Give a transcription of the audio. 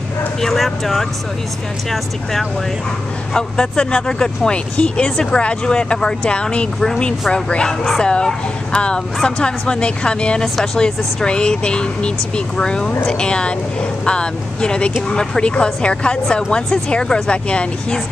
Be a lap dog, so he's fantastic that way. Oh, that's another good point. He is a graduate of our Downey grooming program. So sometimes when they come in, especially as a stray, they need to be groomed, and you know, they give him a pretty close haircut. So once his hair grows back in, he's